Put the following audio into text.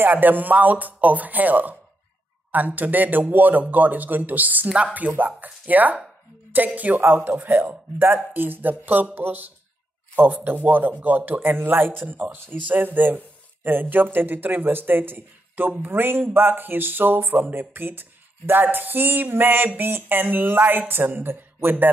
At the mouth of hell. And today the word of God is going to snap you back. Yeah? Take you out of hell. That is the purpose of the word of God, to enlighten us. He says there, Job 33 verse 30, to bring back his soul from the pit, that he may be enlightened with the